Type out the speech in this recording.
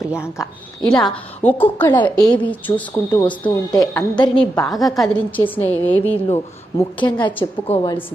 ప్రియాంక. ఇలా ఒక్కొక్కళ్ళ ఏవి చూసుకుంటూ వస్తూ ఉంటే అందరినీ బాగా కదిలించేసిన ఏవీలో ముఖ్యంగా చెప్పుకోవాల్సింది.